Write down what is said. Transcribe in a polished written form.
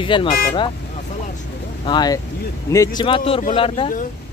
Dizel motor, ha? Ha, nechi motor bularda?